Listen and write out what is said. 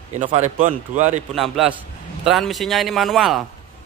Innova Reborn 2016. Transmisinya ini manual.